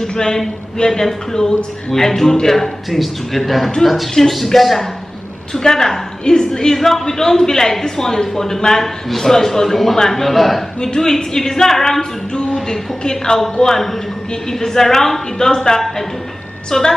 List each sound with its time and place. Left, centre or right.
0.0 s a man's voice: centre
5.5 s speech: centre
11.0 s speech: centre
13.0 s speech: left
14.6 s speech: centre